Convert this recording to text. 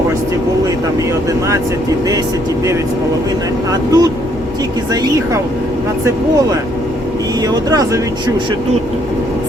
Вологості були там і 11, і 10, і 9,5. А тут тільки заїхав на це поле і одразу відчув, що тут.